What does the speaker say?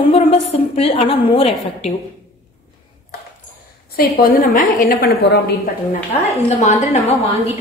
ரொம்ப ரொம்ப சிம்பிள், ஆனால் மோர் எஃபெக்டிவ். ஸோ இப்போ வந்து நம்ம என்ன பண்ண போகிறோம் அப்படின்னு பார்த்தீங்கன்னாக்கா, இந்த மாதிரி நம்ம வாங்கிட்டு